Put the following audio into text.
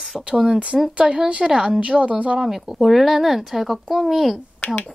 저는 진짜 현실에 안주하던 사람이고 원래는 제가 꿈이 그냥